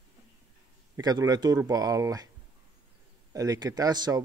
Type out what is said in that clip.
Mikä tulee turbo alle. Eli tässä on.